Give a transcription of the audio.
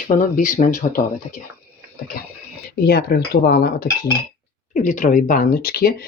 Воно більш-менш готове таке. Я приготувала отакі півлітрові баночки.